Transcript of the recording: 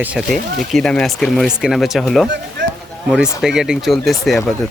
সাথে যে কী দামে আজকের মরিচ কেনা বেচা হলো। মরিচ প্যাকেটিং চলতেছে আপাতত।